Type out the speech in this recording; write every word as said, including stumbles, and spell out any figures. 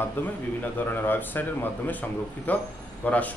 মাধ্যমে, বিভিন্ন ধরনের ওয়েবসাইটের মাধ্যমে সংরক্ষিত করা।